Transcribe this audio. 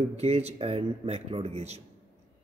Gauge and McLeod gauge.